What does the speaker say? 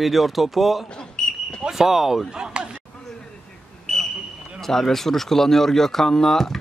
Ediyor topu. Faul. Serbest vuruş kullanıyor Gökhan'la.